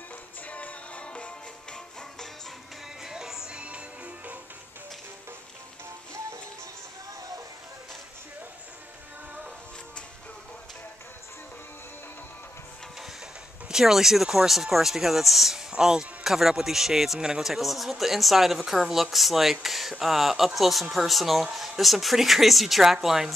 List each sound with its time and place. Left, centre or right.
0.5 s music: left
3.0 s music: centre
13.7 s speech: centre